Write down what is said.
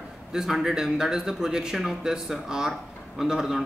this 100 mm, that is the projection of this R on the horizontal.